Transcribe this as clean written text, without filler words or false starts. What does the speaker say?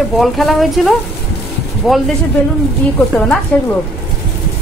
বল খেলা হয়েছিল, বল দেশে বেলুন দিয়ে করতে হবে না সেগুলো।